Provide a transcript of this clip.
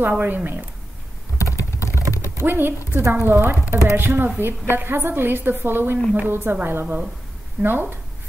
Our email. We need to download a version of it that has at least the following modules available: Node,